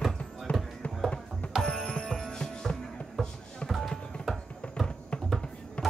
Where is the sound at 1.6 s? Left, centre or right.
Centre.